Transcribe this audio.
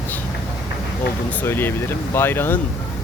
Olduğunu söyleyebilirim. Bayrağın